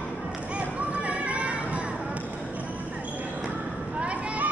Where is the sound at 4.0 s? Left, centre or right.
Right.